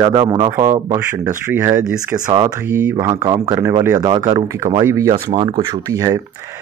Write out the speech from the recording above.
ज़्यादा मुनाफा बख्श इंडस्ट्री है, जिसके साथ ही वहाँ काम करने वाले अदाकारों की कमाई भी आसमान को छूती है।